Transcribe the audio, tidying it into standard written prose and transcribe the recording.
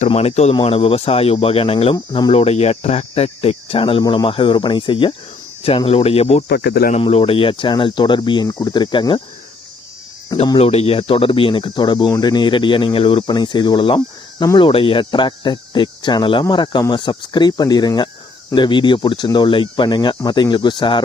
மற்றும் அனைத்து விதமான விவசாய உபகரணங்களும் நம்மளுடைய tractor tech channel மூலமாக விற்பனை செய்ய சேனலுடைய போர்ட் பக்கத்தில் நம்மளுடைய சேனல் தொடர்பு எண் கொடுத்துருக்காங்க. நம்மளுடைய தொடர்பு எண்ணுக்கு தொடர்பு கொண்டு நேரடியாக நீங்கள் விற்பனை செய்து கொள்ளலாம். நம்மளுடைய டிராக்டர் டெக் சேனலை மறக்காமல் சப்ஸ்கிரைப் பண்ணிடுங்க. இந்த வீடியோ பிடிச்சிருந்தோ லைக் பண்ணுங்கள், மற்றவங்களுக்கு ஷேர்.